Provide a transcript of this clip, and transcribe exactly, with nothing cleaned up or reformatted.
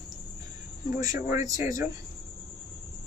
বসে পড়েছি এই যে।